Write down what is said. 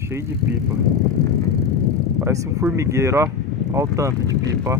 Cheio de pipa. Parece um formigueiro, ó. Olha o tanto de pipa, ó.